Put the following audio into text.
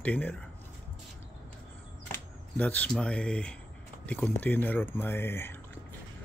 Container. That's the container of my.